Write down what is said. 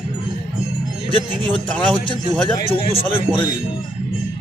যে তারা হচ্ছেন 2014 সালের পরের হিন্দু।